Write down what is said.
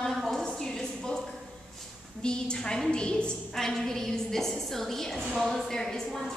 To host, you just book the time and date, and you get to use this facility as well as there is one.